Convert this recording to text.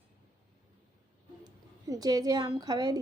যে যে আম খাবে।